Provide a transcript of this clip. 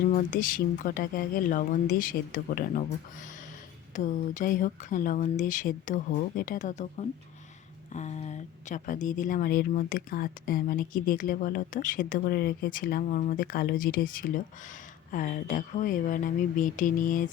এর মধ্যে শিম কটাকে আগে লবণ দিয়ে সেদ্ধ করে নেব। তো যাই হোক, লবণ দিয়ে সেদ্ধ হোক এটা ততক্ষণ। আর চাপা দিয়ে দিলাম। আর এর মধ্যে কাঁচ মানে কি দেখলে বলো তো, সেদ্ধ করে রেখেছিলাম, ওর মধ্যে কালো জিরে ছিল। আর দেখো এবার আমি বেটে নিয়ে।